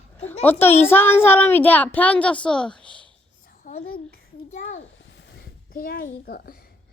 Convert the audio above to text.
어떤 이상한 사람이 내 앞에 앉았어. 저는 그냥 이거.